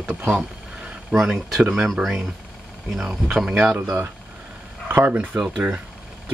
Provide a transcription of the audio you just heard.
The pump running to the membrane, you know, coming out of the carbon filter.